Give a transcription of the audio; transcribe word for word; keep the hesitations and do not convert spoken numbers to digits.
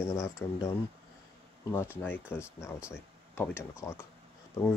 And then after I'm done, well, not tonight, because now it's like probably ten o'clock. But I'm